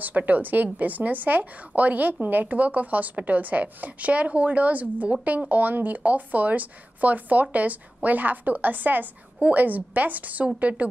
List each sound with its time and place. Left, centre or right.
0.0 s speech: right